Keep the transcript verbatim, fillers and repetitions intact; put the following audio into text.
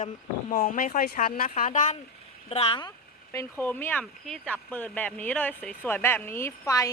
มองไม่ค่อยชัดนะคะ ด้านหลังเป็นโครเมียมที่จะเปิดแบบนี้เลยสวยๆแบบนี้ไฟ